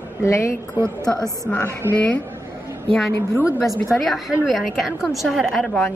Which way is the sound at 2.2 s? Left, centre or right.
Right.